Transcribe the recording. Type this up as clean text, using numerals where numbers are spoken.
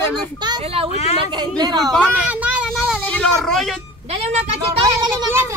Es la última que se entera. Nada, nada, nada. Y los rollos. Dale una cachetada, dale una.